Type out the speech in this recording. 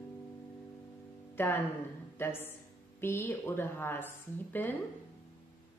Dann das B oder H7.